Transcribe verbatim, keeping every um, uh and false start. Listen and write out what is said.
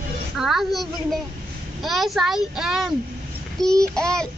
हाँ, सही पकड़े। S I M P L.